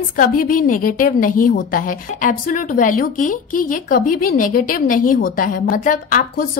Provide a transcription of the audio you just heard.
कभी भी नेगेटिव नहीं होता है। एब्सोल्यूट वैल्यू की कि ये कभी भी नेगेटिव नहीं होता है, मतलब आप खुद।